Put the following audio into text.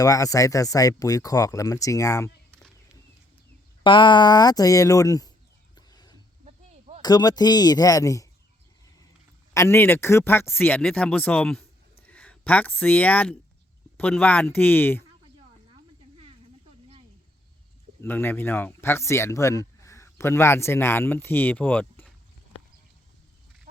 ว่าอาศัยแต่ใส่ปุ๋ยคอกแล้วมันสิงาม ป๊าด เธอยายรุ่น คือมาถี่แท้นี่ อันนี้นะคือผักเสี้ยนนี่ท่านผู้ชม ผักเสี้ยนเพิ่นหว่านถี่ เบิ่งแน่พี่น้อง ผักเสี้ยนเพิ่น เพิ่นหว่านใส่หนานมันถี่โพด